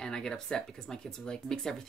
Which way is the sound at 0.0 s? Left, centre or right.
Centre.